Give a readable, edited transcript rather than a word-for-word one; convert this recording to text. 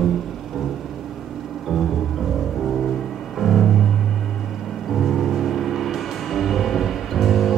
(no speech)